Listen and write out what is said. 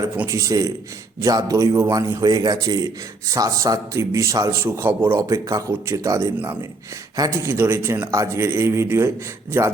2025-এ যা দৈববাণী হয়ে গেছে, সাত সাতটি বিশাল সুখবর অপেক্ষা করছে তাদের নামে। হ্যাঁ, ঠিকই ধরেছেন, আজকের এই ভিডিওয়ে যা।